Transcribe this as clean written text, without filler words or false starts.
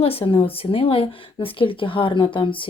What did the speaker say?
Не оцінила, наскільки гарно там ці.